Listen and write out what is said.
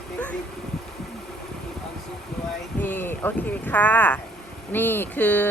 เด็กๆมีความสุขด้วย นี่โอเคค่ะ นี่คือ